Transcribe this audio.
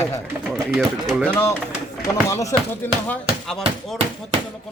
ইয়েতে করলে যেন কোনো মানুষের ক্ষতি না হয়, আবার ওরও ক্ষতি যেন।